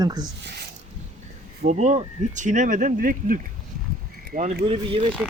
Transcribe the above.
Kız. Baba hiç çiğnemeden direkt lüp. Yani böyle bir yeme şekli.